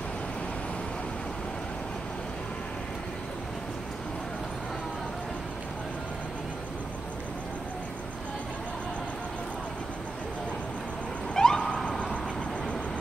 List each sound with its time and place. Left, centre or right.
11.3 s vehicle: centre